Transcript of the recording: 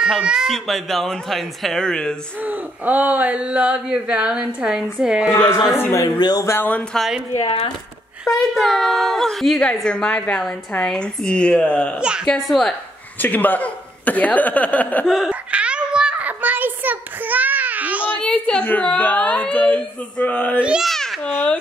How cute my Valentine's hair is. Oh, I love your Valentine's hair. You guys want to see my real Valentine? Yeah. Right there. You guys are my Valentines. Yeah. Yeah. Guess what? Chicken butt. Yep. I want my surprise. You want your surprise? Your Valentine's surprise? Yeah.